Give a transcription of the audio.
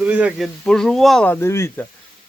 Друзяки, пожувала, дивіться.